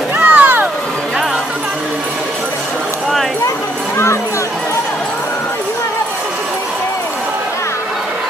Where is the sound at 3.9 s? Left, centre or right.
Left.